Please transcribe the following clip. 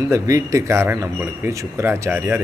அந்த வீட்டுக்காரன் நம்மளுக்கு சுக்ராச்சாரியார்.